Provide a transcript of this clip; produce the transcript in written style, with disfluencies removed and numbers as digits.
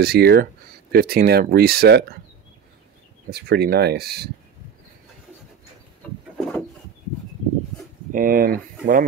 Here, 15 amp reset. That's pretty nice. And what I'm